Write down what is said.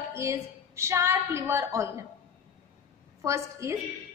Is shark liver oil. First is